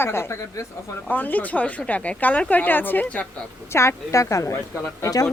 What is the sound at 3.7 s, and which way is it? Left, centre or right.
A woman's voice, left.